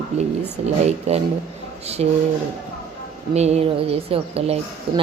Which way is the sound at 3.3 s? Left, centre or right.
Right.